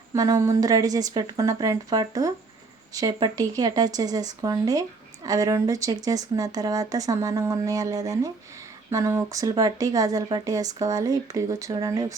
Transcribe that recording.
మనం ముందు రెడీ చేసి పెట్టుకున్న front part shape పట్టీకి attach చేసేసుకోండి. అవి రెండు చెక్ చేసుకున్న తర్వాత సమానంగా ఉన్నాయా లేదని మనం ఉక్సులు పట్టి గాజాలు పట్టి వేసుకోవాలి. ఇప్పుడు ఇదిగో చూడండి.